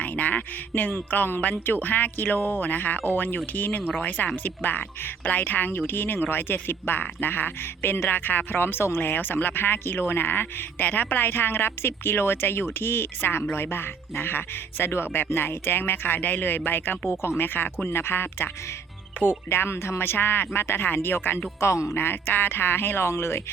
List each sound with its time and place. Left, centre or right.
0.0 s speech: left
3.0 s speech: left
17.8 s speech: left